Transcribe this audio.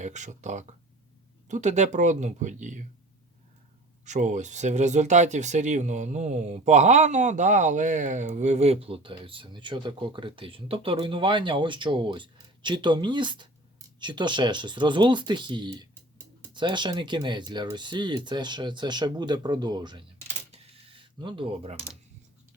Якщо так. Тут іде про одну подію. Що ось, все в результаті все рівно, ну, погано, да, але ви виплутаються, нічого такого критичного. Тобто руйнування ось чогось. Чи то міст, чи то ще щось. Розгул стихії. Це ще не кінець для Росії, це ще буде продовження. Ну, добре.